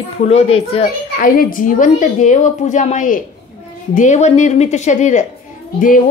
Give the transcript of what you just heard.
फुलो देच. आईने जीवंत देव पूजा माये, देवनिर्मित शरीर देव.